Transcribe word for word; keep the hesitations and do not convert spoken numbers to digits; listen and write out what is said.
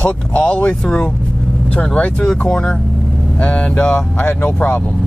Hooked all the way through, turned right through the corner, and uh, I had no problem.